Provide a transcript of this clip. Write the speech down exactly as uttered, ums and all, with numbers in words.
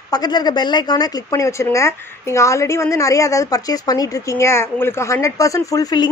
பக்கத்தில் இருக்க பெல் ஐக்கானை கிளிக் பண்ணி வச்சுருங்க. நீங்கள் ஆல்ரெடி வந்து நிறைய ஏதாவது பர்ச்சேஸ் பண்ணிட்டு இருக்கீங்க, உங்களுக்கு hundred percent fulfilling.